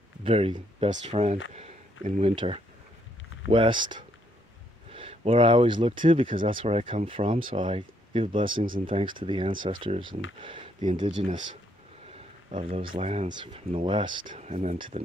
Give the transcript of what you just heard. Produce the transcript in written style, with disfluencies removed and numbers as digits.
Very best friend in winter. West, where I always look to because that's where I come from, so I give blessings and thanks to the ancestors and the indigenous of those lands from the west and then to the